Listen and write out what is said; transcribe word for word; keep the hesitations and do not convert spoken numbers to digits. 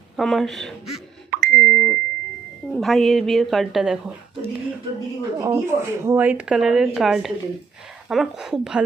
আমার ভাইয়ের বিয়ের কার্ডটা দেখো, হোয়াইট কালারের কার্ড, আমার খুব ভালো।